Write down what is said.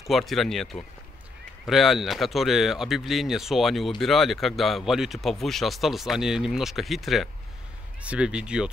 Квартира нету. Реально, которые объявления они убирали, когда валюта повыше осталась, они немножко хитрые себя ведет.